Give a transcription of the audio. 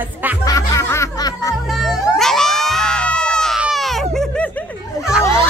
¡Dale!